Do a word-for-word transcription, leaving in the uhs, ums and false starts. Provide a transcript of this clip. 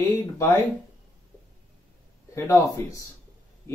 Paid by head office.